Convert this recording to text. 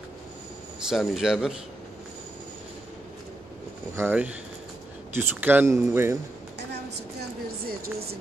سامي جابر. وهاي انت سكان وين؟ أنا من سكان بيرزيت، جوزي.